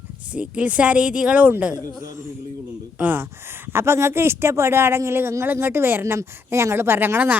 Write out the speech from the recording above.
ചികിത്സാ രീതികളും ഉണ്ട്. ചികിത്സാ രീതികളുണ്ട്. ആ, അപ്പം നിങ്ങൾക്ക് ഇഷ്ടപ്പെടുകയാണെങ്കിൽ നിങ്ങൾ ഇങ്ങോട്ട് വരണം. ഞങ്ങൾ പറഞ്ഞു ഞങ്ങളെ.